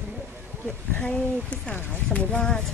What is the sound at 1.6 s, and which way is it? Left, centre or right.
Speech, left.